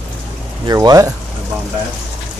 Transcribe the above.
Your what? My bombette.